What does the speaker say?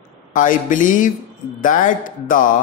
I believe that the.